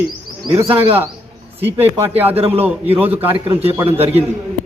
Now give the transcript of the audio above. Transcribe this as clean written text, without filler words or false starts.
నిరసనగా CPI party ఆధ్వర్యంలో ఈరోజు కార్యక్రమం చేపట్టడం జరిగింది.